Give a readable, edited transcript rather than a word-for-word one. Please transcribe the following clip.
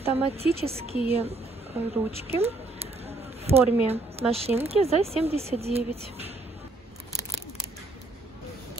Автоматические ручки в форме машинки за 79.